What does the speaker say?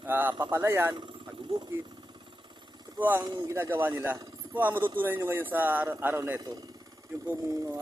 Papalayan, pagbubukid. Ito po ang ginagawa nila. Ito po ang matutunan niyo ngayon sa araw na ito. Yung po.